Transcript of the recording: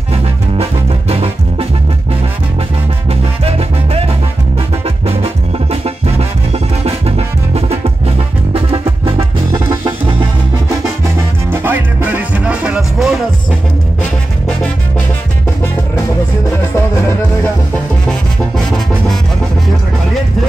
Baile tradicional de las monas, reconocido en el estado de Guerrero, oiga, parte Tierra Caliente.